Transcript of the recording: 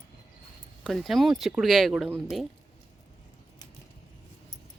కొంచెము చిక్కుడుకాయ కూడా ఉంది.